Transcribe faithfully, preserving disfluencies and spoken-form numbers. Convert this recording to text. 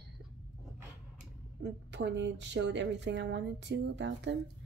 Pointed, showed everything I wanted to about them.